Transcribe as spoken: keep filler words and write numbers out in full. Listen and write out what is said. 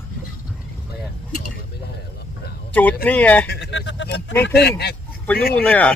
จุดนี่ไง มันพุ่งไปนู่นเลยอ่ะ